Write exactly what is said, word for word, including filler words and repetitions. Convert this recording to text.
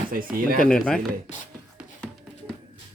ใส่สี มันจะหนืดไหม ใส่สีเลย